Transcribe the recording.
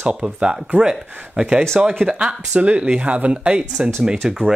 Top of that grip. Okay, so I could absolutely have an 8 centimeter grip.